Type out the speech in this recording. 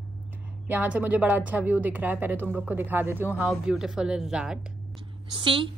यहाँ से मुझे बड़ा अच्छा व्यू दिख रहा है, पहले तुम लोग को दिखा देती हूँ। How beautiful is that. See.